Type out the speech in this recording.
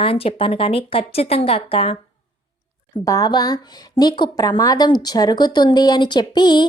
అని చెప్పాను. కానీ ఖచ్చితంగా అక్క, బావ నీకు ప్రమాదం జరుగుతుంది అని చెప్పి.